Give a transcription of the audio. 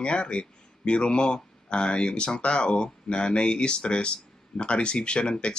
Biro mo, yung isang tao na nai-stress, naka-receive siya ng text.